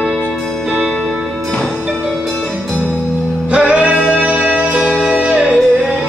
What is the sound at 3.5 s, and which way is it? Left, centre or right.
Music, right.